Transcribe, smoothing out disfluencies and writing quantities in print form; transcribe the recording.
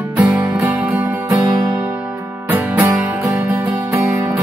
(no speech)